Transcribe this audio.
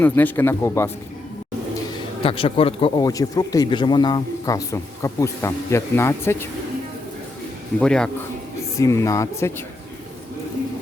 Знижки на ковбаски. Так, ще коротко овочі, фрукти і біжимо на касу. Капуста 15, буряк 17.